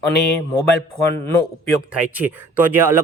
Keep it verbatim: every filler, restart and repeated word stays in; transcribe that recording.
અને મોબાઈલ ફોનનો ઉપયોગ થાય છે. તો જે અલગ.